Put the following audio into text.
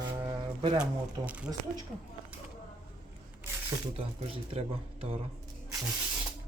Беремо ото листочка. Що тут, подожди, треба тара. О.